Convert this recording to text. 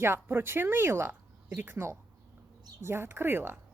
Я прочинила вікно. Я открыла.